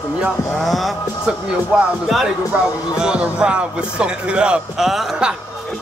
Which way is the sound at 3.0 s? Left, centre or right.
Centre.